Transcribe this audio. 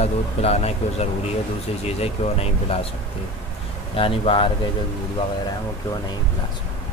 दूध पिलाना क्यों ज़रूरी है, दूसरी चीज़ें क्यों नहीं पिला सकते, यानी बाहर के जो दूध वगैरह हैं वो क्यों नहीं पिला सकते।